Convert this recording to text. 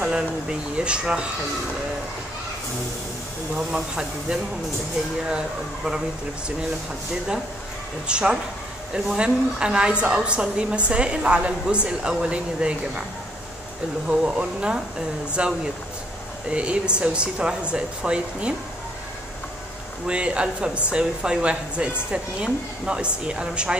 مثلا بيشرح اللي هم محددينهم، اللي هي البرامج التلفزيونية اللي محددة الشرح. المهم أنا عايزة أوصل لمسائل على الجزء الأولاني ده يا جماعة، اللي هو قلنا زاوية A بتساوي سيتا 1 زائد phi 2، والفا بتساوي phi 1 زائد سيتا 2 ناقص A. أنا مش عايزة.